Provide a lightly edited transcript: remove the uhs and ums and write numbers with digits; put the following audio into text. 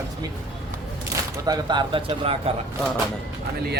ಪಂಚಮಿ ಗೊತ್ತಾಗುತ್ತಾ? ಅರ್ಧ ಚಂದ್ರ ಆಕಾರ. ಹಾಂ ಅಣ್ಣ. ಆಮೇಲೆ.